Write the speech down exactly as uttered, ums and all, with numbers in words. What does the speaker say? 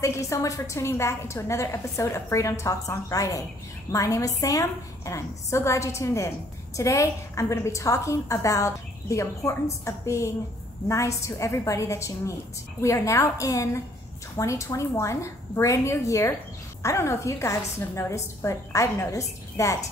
Thank you so much for tuning back into another episode of Freedom Talks on Friday. My name is Sam, and I'm so glad you tuned in. Today, I'm gonna be talking about the importance of being nice to everybody that you meet. We are now in twenty twenty-one, brand new year. I don't know if you guys have noticed, but I've noticed that